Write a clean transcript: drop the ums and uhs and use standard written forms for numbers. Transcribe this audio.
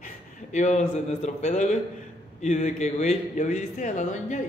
Íbamos en nuestro pedo, güey. Y de que, güey, ¿ya viste a la doña?